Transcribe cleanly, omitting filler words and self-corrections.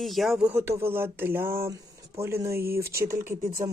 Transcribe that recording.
Я виготовила для Поліної вчительки під замовлення.